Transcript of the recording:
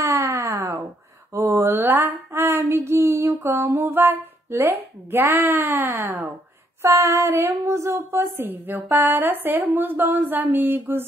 Olá, amiguinho, como vai? Legal! Faremos o possível para sermos bons amigos.